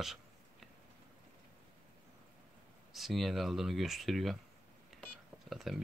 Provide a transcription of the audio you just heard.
Sinyal aldığını gösteriyor. Zaten.